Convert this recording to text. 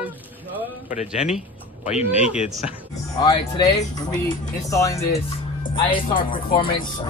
For the Jenny? Why you naked, son? All right, today we'll be installing this ISR Performance.